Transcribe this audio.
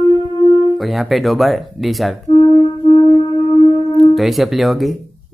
और यहाँ पे दो बार डी शार्प। तो ऐसे प्ले होगी।